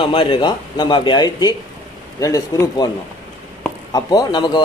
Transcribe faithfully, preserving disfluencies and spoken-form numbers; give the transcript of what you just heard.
மாதிரி இருக்கும். நம்ம அப்படி அழுத்தி ரெண்டு ஸ்க்ரூ போடணும். அப்போது நமக்கு.